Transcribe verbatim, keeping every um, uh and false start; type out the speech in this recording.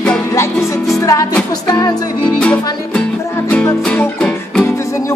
Nou die laities uit die straat, ek verstaan sy die rede van ek praat, ek wat voorkom. Dit is in jou.